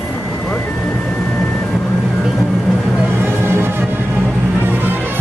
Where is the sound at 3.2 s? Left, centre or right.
Right.